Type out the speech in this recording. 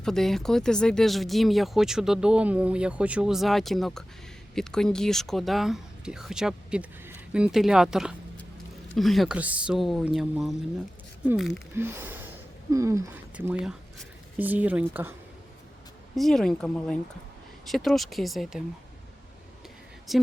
Господи, коли ти зайдеш в дім, я хочу додому, я хочу у затінок, під кондішку, да? Хоча б під вентилятор. Моя красуня мамина. Ти моя зіронька. Зіронька маленька. Ще трошки і зайдемо. Всім.